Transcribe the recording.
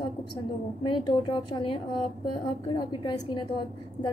आपको पसंद हो। मैंने 2 ड्रॉप्स डाले हैं। आप अगर आपकी ड्राई स्किन है तो आप।